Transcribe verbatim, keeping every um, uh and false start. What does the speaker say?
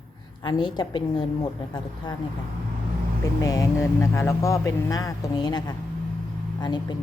อันนี้จะเป็นเงินหมดนะคะ ทุกท่านเนี่ยค่ะ เป็นแหมเงินนะคะ แล้วก็เป็นนาคตรงนี้นะคะ อันนี้เป็น